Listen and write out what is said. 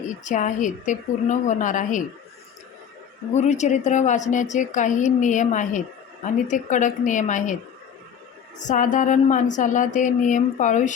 इच्छा आहे ते पूर्ण होणार आहे. गुरुचरित्र वाचण्याचे काही नियम आहेत आणि ते कडक नियम आहेत. साधारण माणसाला ते नियम पाळू.